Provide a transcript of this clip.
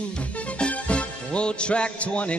Oh, track 20.